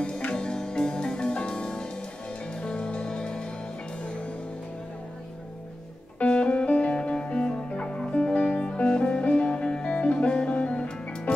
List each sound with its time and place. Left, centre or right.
0.2 s music: centre
6.1 s music: left